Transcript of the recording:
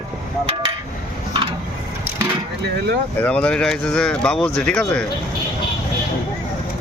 এই আমাদের এটা হচ্ছে যে বাবুজি, ঠিক আছে।